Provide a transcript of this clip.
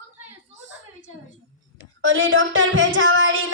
શું થયું? શું તમે વિચારો છો? ઓલી ડોક્ટર ભેજાવાળી.